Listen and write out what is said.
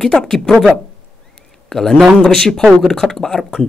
Kitab ki Proverb, ka lynnong kaba 10, ka dkhot kaba 29.